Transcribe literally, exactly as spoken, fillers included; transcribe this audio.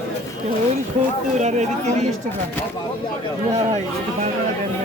ওই সত্তর আর এটি তিরিশ টাকা। না ভাই, একটু বাংলা দেন।